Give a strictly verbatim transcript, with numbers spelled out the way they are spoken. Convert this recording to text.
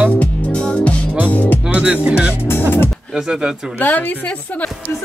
Det var dritkul. Jeg setter utrolig Der vi ses snart.